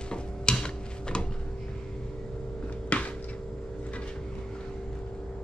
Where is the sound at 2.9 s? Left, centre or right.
Left.